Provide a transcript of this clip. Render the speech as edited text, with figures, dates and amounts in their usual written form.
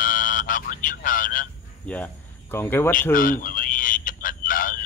Hôm nó chướng hơi đó. Dạ. Còn cái vết thương mới chụp hình lại.